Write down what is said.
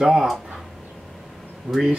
Stop.